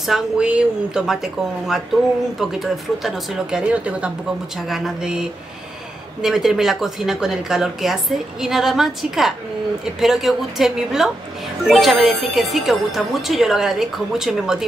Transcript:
Sándwich, un tomate con atún, un poquito de fruta, no sé lo que haré, no tengo tampoco muchas ganas de meterme en la cocina con el calor que hace. Y nada más, chicas, espero que os guste mi vlog. Muchas me decís que sí, que os gusta mucho, yo lo agradezco mucho y me motiva.